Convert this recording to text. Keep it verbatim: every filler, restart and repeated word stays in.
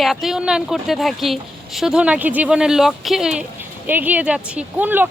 এতই উন্নয়ন করতে থাকি, শুধু নাকি জীবনের লক্ষ্যে এগিয়ে যাচ্ছি, কোন লক্ষ্যে?